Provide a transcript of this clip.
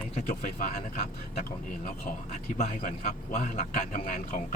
กระจกไฟฟ้านะครับ แต่ก่อนอื่นเราขออธิบายก่อนครับว่าหลักการทำงานของ